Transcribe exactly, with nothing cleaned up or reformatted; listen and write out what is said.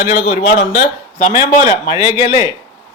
ബ്രാൻഡുകളൊക്കെ ഒരുപാടുണ്ട്. സമയം പോലെ, മഴയൊക്കെ അല്ലേ.